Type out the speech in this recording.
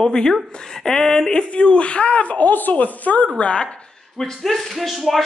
Over here. And if you have also a third rack, which this dishwasher